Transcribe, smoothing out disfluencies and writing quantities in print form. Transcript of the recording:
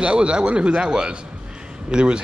I wonder who that was. Either was